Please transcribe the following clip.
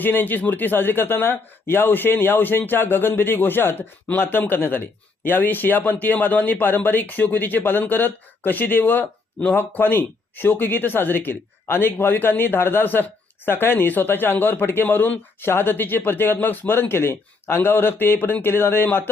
हुसेन यांची स्मृती साजरी करताना या हुसेन या हुसेनच्या गगनभेदी घोषात मातम करण्यात आले. यावेळी शियापंथीय माधवांनी पारंपरिक शोकविधीचे पालन करत कशिदे व नोहाख्वानी शोकगीत साजरे केले. अनेक भाविकांनी धारदार सकाळ्यांनी स्वतःच्या अंगावर फटके मारून शहादतीचे प्रतिकात्मक स्मरण केले. अंगावर रक्त येईपर्यंत केले जाणारे मातम.